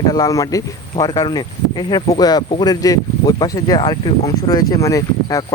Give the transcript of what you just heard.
এটা লাল মাটি হওয়ার কারণে। এছাড়া পুকুরের যে ওই পাশে যে আরেকটি অংশ রয়েছে, মানে।